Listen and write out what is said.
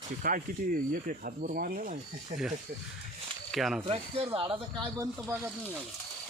ते काय किती एक एक हातभर मारलं ना. क्या ना. स्ट्रक्चर झाडाचं काय बनतं बघा तुम्ही आता.